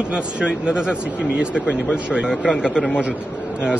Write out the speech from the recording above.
У нас еще на дозации химии есть такой небольшой экран, который может